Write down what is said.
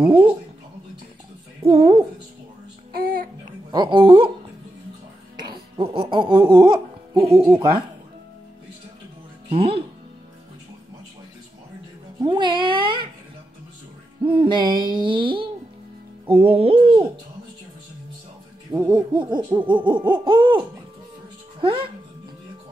U. U. O. O. O. O. O. O. O. O ka? Hmm? Mwah. Nee. O. O. O. O. O. O. O. O. O. Huh?